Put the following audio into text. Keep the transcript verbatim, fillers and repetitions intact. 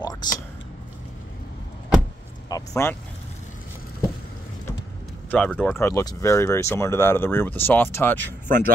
Locks. Up front, driver door card looks very, very similar to that of the rear with the soft touch. Front driver.